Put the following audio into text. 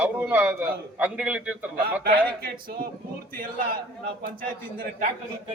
ಅವರು ಅಂಗಡಿಗಳು ಇಟ್ಟಿರ್ತಾರಲ್ಲ ಮತ್ತೆ. ಬ್ಯಾರಿಕೇಡ್ಸ್ ಪೂರ್ತಿ ಎಲ್ಲ ನಾವು ಪಂಚಾಯತಿಯಿಂದ ಟ್ರ್ಯಾಕ್ಟರ್.